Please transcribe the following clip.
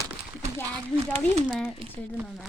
Yardımcı olayım mı? Uçurdun onu.